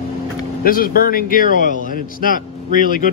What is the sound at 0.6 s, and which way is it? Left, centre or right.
A man's voice, left.